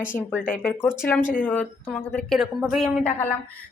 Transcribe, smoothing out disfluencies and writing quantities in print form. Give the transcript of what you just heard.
Simple টাইপের করছিলাম, সে তোমাদেরকে এরকমভাবেই আমি দেখালাম।